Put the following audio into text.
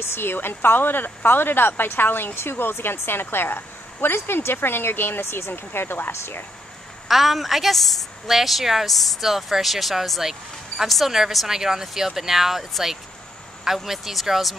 ACU and followed it up by tallying 2 goals against Santa Clara. What has been different in your game this season compared to last year? I guess last year I was still a first year, so I was like, I'm still nervous when I get on the field, but now it's like I'm with these girls.